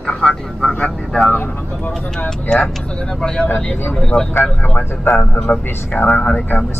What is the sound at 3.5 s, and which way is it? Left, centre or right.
Speech, left.